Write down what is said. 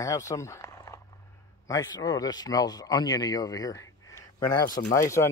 I have some nice, oh, this smells oniony over here. I'm gonna have some nice